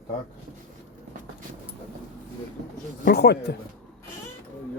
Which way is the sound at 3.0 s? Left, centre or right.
Left.